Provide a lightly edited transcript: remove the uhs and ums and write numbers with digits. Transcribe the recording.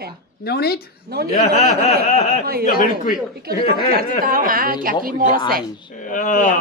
No need? No need, no need. You're very quick. 叫你讲徛这道啊，徛去摸势。 Yeah.